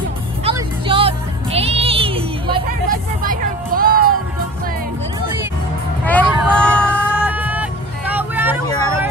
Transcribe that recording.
Alice jumps. Hey! Like her legs were by her phone. Don't play. Literally. Hey, vlog! So we're at